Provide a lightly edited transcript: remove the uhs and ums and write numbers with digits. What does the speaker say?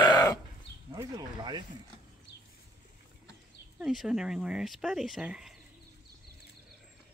No, he's a little guy, isn't he? He's wondering where his buddies are.